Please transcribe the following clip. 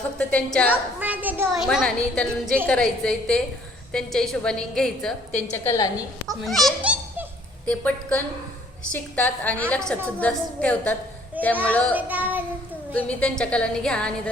फक्त त्यांच्या मनाने त्यांना जे करायचं आहे ते त्यांच्या हिशोबाने घ्यायचं, त्यांच्या कलानी, म्हणजे ते पटकन शिकतात आणि लक्षात सुद्धा ठेवतात. त्यामुळं तुम्ही त्यांच्या कलाने घ्या आणि.